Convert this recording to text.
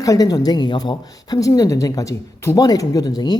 칼덴 전쟁에 이어서 30년 전쟁까지 두 번의 종교 전쟁이